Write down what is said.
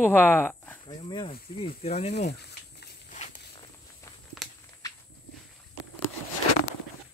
Kuha. Kaya mo yan. Sige, tiranin mo.